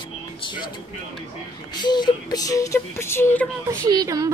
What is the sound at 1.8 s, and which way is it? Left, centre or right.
Speech, centre.